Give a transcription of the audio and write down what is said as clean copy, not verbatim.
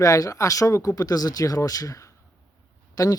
А що ви купите за ті гроші? Та нічого.